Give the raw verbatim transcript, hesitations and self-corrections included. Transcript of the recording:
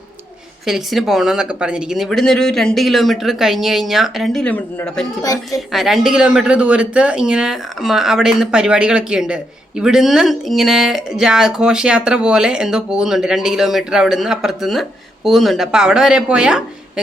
ഫെലിക്സിന് പോകണമെന്നൊക്കെ പറഞ്ഞിരിക്കുന്നു. ഇവിടുന്ന് ഒരു രണ്ട് കിലോമീറ്റർ കഴിഞ്ഞ് കഴിഞ്ഞാൽ, രണ്ട് കിലോമീറ്റർ ഉണ്ടോ പരുത്തിപ്പുറ? ആ, രണ്ട് കിലോമീറ്റർ ദൂരത്ത് ഇങ്ങനെ മ- അവിടെ ഇന്ന് പരിപാടികളൊക്കെ ഉണ്ട്. ഇവിടുന്ന് ഇങ്ങനെ ജാ ഘോഷയാത്ര പോലെ എന്തോ പോകുന്നുണ്ട്. രണ്ട് കിലോമീറ്റർ അവിടുന്ന് അപ്പുറത്തുനിന്ന് പോകുന്നുണ്ട്. അപ്പോൾ അവിടെ വരെ പോയാൽ.